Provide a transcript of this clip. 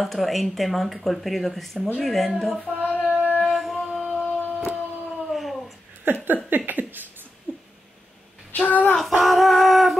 L'altro è in tema anche col periodo che stiamo vivendo. Guardate che Ce la faremo!